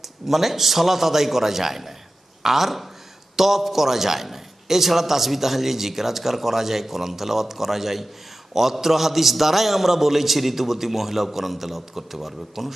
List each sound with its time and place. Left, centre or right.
0.0 s a man's voice: centre